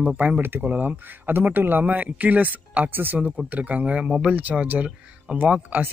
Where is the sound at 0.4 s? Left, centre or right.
Right.